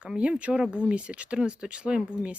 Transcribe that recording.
Їм вчора був місяць, 14 число їм був місяць.